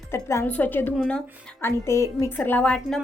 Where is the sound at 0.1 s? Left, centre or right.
Left.